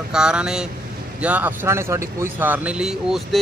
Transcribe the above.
سرکاراں نے جاں افسراں نے ساڈی کوئی سار نہیں لئی۔ اس دے۔